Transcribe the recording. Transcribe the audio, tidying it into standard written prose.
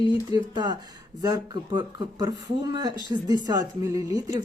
та Zark Parfume 60 мл.